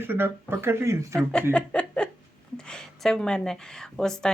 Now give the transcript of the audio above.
Покажи інструкцію. Це в мене останній.